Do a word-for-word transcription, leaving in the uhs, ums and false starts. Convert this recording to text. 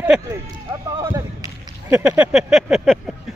Vai pra onde?